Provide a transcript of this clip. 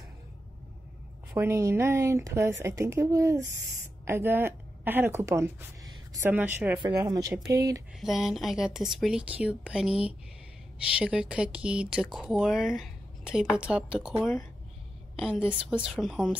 $4.99 plus, I think it was, I had a coupon, so I'm not sure, I forgot how much I paid. Then I got this really cute bunny sugar cookie decor, tabletop decor, and this was from Home.